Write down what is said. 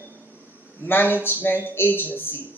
Management Agency.